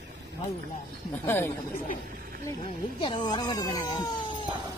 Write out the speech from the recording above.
இருக்கிற வர மாட்டேங்கிறாங்க.